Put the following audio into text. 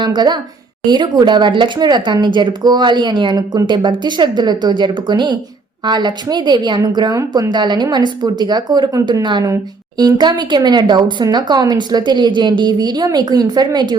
కదా. మీరు కూడా వరలక్ష్మి వ్రతాన్ని జరుపుకోవాలి అని అనుకుంటే భక్తి శ్రద్ధలతో జరుపుకుని ఆ లక్ష్మీదేవి అనుగ్రహం పొందాలని మనస్ఫూర్తిగా కోరుకుంటున్నాను. ఇంకా మీకు ఏమైనా డౌట్స్ ఉన్నా కామెంట్స్లో తెలియజేయండి. ఈ వీడియో మీకు ఇన్ఫర్మేటివ్.